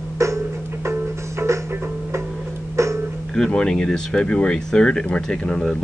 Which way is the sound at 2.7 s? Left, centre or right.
Right.